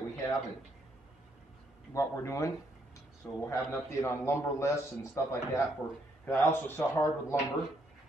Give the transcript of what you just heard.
We have and what we're doing. So we'll have an update on lumber lists and stuff like that. Because I also sell hardwood lumber.